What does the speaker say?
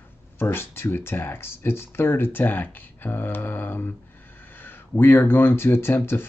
First two attacks. Its third attack. We are going to attempt to